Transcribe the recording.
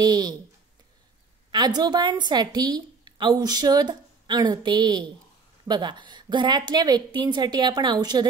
आजोबांसाठी औषध आणते. बघा, घरातल्या व्यक्तींसाठी आपण औषध.